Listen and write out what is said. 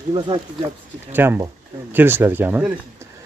28 deyapmiz. Kam bor. Kelishiladi kami? Kelishiladi.